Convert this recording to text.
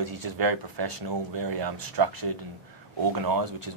He's just very professional, very structured and organised, which is